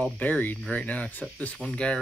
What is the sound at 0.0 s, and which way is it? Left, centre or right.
Speech, left.